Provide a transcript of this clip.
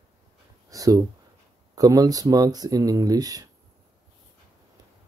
So Kamal's marks in English.